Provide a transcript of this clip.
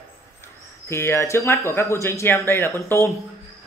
Thì trước mắt của các cô chú anh chị em đây là con tôm.